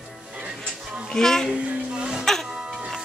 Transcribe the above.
Good.